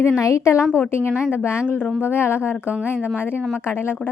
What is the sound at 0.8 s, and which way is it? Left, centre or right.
Speech, left.